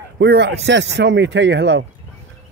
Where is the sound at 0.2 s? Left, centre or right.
Right.